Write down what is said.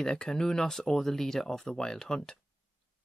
Either Cernunnos or the leader of the Wild Hunt.